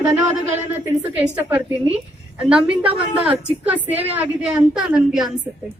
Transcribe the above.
ಧನ್ಯವಾದಗಳನ್ನ ತಿಳಿಸೋಕೆ ಇಷ್ಟಪಡ್ತೀನಿ. ನಮ್ಮಿಂದ ಒಂದು ಚಿಕ್ಕ ಸೇವೆ ಆಗಿದೆ ಅಂತ ನನ್ಗೆ ಅನ್ಸುತ್ತೆ.